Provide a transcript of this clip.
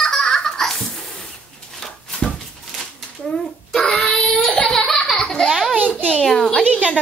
やめてよ。おじいちゃん。